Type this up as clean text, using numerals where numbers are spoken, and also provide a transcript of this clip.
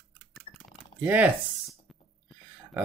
Yes!